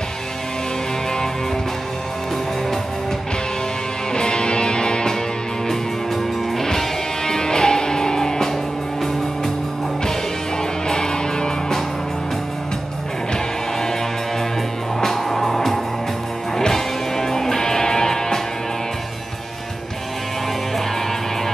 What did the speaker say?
(no speech)